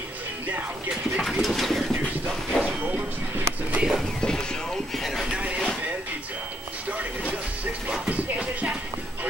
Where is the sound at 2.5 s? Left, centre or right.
Centre.